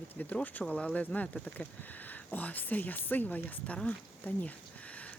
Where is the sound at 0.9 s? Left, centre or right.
Left.